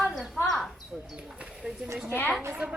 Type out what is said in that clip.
Ale patrz. Nie?